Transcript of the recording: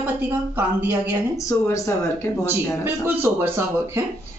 पत्ती का काम दिया गया है, सोवर सा वर्क है, बहुत प्यारा, बिल्कुल सोबर सा वर्क है।